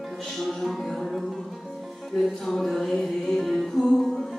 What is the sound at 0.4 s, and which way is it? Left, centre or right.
Music, centre.